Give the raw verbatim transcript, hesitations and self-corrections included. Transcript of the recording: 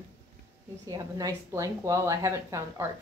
You see I have a nice blank wall. I haven't found art.